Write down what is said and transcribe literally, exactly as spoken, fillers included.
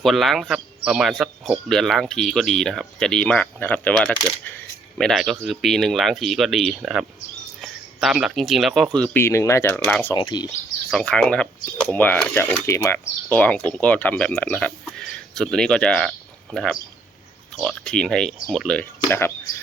ควรล้างนะครับประมาณสัก หก เดือนล้างทีก็ดีนะครับ จะดีมากนะครับ แต่ว่าถ้าเกิด ไม่ได้ก็คือปีหนึ่งล้างทีก็ดีนะครับ ตามหลักจริงๆ แล้วก็คือปีหนึ่งน่าจะล้างสองทีสองครั้งนะครับ ผมว่าจะโอเคมากตัวของผมก็ทำแบบนั้นนะครับ ส่วนตัวนี้ก็จะนะครับ ถอดคลีนให้หมดเลยนะครับ